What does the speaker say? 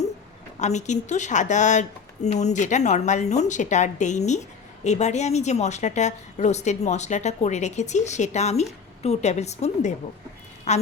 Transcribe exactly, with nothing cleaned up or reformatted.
আমি কিন্তু সাদা নুন, যেটা নর্মাল নুন, সেটা আর দেইনি। এবারে আমি যে মশলাটা, রোস্টেড মশলাটা করে রেখেছি, সেটা আমি two table spoon দেবো। আমি।